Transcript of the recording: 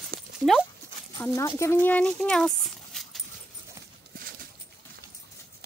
Nope, I'm not giving you anything else.